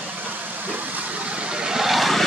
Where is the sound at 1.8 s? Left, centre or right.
Centre.